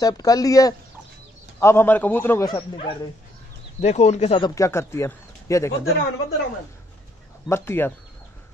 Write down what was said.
Accept कर ली है, अब हमारे कबूतरों को एक्सेप्ट नहीं कर रही। देखो उनके साथ अब क्या करती है, ये देखो मरती है।